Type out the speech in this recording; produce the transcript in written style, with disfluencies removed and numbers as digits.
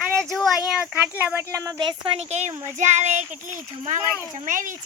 અને જો અહીંયા ખાટલા બાટલામાં બેસવાની કેવી મજા આવે, કેટલી જમાવટ જમાવી.